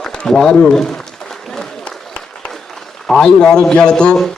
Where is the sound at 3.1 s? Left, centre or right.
Centre.